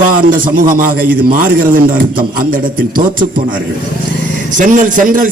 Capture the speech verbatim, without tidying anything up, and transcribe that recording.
அறிவார்ந்த சமூகமாக இது மாறுகிறது என்ற அர்த்தம். அந்த இடத்தில் தோற்று போனார்கள். சென்னல் சென்ட்ரல்.